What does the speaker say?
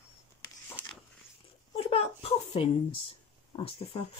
What about puffins? Asked the frog.